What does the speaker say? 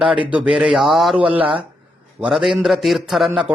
ಕೊಂಡಾಡಿದ್ದು ಬೇರೆ ಯಾರೂ ಅಲ್ಲ, ವರದೇಂದ್ರ ತೀರ್ಥರನ್ನ.